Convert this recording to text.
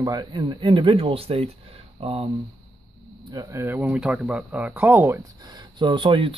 About in the individual state when we talk about colloids. So solutes,